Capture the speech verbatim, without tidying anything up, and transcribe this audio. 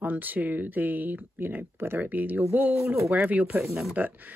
onto the, you know, whether it be your wall or wherever you're putting them. But